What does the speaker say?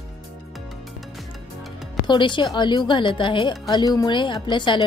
थोडेसे ऑलिव्ह घालत आहे. ऑलिव्हमुळे आपल्या सॅलड.